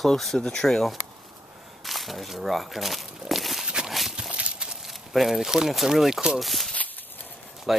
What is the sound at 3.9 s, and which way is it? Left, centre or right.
Clip-clop, centre.